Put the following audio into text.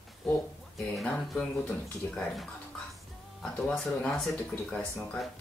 を、何分ごとに切り替えるのかとか、あとはそれを何セット繰り返すのか。